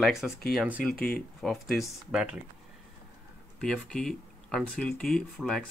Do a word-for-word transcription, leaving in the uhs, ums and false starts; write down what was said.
Access key, unseal key of this battery. P F key, unseal key, full access.